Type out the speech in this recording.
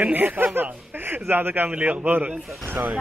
طبعا. ازي حضرتك، عامل إيه، أخبارك؟ تمام.